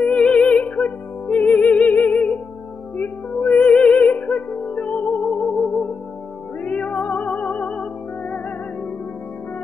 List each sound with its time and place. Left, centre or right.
0.0 s music: left
3.3 s music: left
5.2 s music: centre
6.6 s music: left